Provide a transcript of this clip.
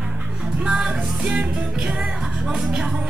Martienne, mon cœur en 40.